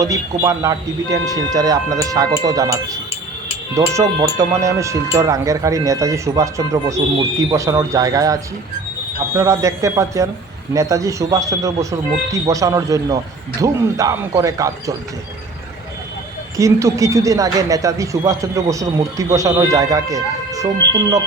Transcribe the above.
প্রদীপ Kumar Nath, TV10 শিলচরে আপনাদের স্বাগত জানাচ্ছি। দর্শক, বর্তমানে আমি শিলচর রাঙ্গিরখাড়ি নেতাজি সুভাষচন্দ্র বসুর মূর্তি বসানোর জায়গায় আছি। আপনারা দেখতে পাচ্ছেন নেতাজি সুভাষচন্দ্র বসুর মূর্তি বসানোর জন্য ধুমধাম করে কাজ চলছে। কিন্তু কিছুদিন আগে নেতাজি সুভাষচন্দ্র বসুর মূর্তি বসানোর জায়গাকে সম্পূর্ণ।